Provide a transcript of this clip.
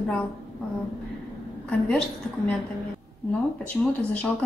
Брал конверт с документами, но почему-то зажал.